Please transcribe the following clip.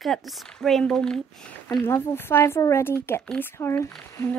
Got this rainbow meat. I'm level 5 already. Get these cards.